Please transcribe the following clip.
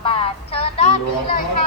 บาท เชิญด้านนี้เลยค่ะ